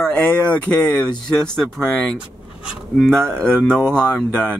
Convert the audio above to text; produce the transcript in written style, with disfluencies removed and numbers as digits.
A-okay, it was just a prank. No harm done.